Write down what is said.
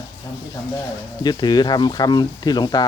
ทำที่ทำได้นะครับ ยึดถือทำคำที่หลวงตา